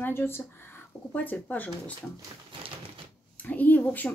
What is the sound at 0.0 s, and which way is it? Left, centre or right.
Speech, left.